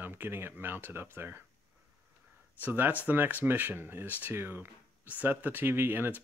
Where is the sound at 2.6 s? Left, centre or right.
Right.